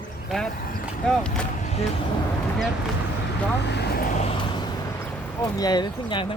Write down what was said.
8 9 10 11 12 โอ้ เมื่อยเลย ซึ่งย่าง